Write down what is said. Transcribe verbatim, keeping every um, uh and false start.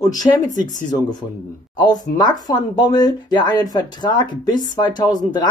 Und Champions League Saison gefunden. Auf Mark van Bommel, der einen Vertrag bis zweitausenddreiundzwanzig.